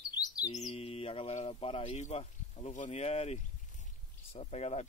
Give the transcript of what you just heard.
E a galera da Paraíba. Alô, Vanieri. Essa pegada vai.